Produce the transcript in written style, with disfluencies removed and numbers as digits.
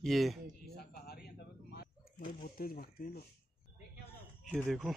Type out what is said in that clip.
ये बहुत तेज भागते हैं लोग। ये देखो।